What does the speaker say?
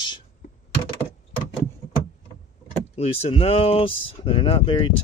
Loosen those. They're not very